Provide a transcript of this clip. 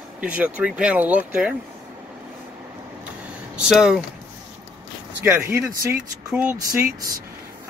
Gives you a three-panel look there. So it's got heated seats, cooled seats.